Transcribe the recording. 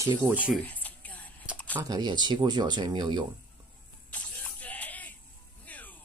切过去，阿塔利亚切过去好像也没有用。